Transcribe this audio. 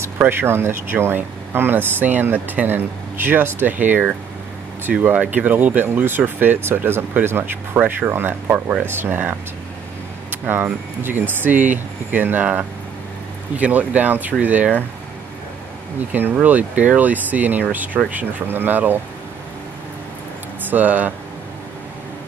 Pressure on this joint, I'm going to sand the tenon just a hair to give it a little bit looser fit so it doesn't put as much pressure on that part where it snapped. As you can see, you can look down through there. You can really barely see any restriction from the metal. It's